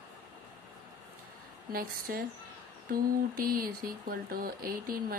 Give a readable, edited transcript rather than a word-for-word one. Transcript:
Next, 2t is equal to 18.